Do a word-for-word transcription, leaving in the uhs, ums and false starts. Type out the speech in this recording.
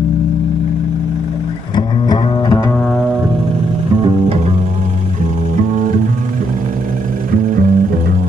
(no speech)